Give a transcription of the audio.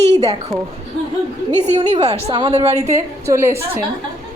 এই দেখো, miss universe আমাদের বাড়িতে চলে এসছেন।